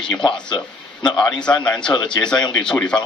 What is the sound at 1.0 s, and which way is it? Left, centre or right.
Speech, centre.